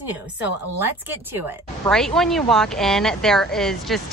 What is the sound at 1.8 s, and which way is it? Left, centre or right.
Speech, centre.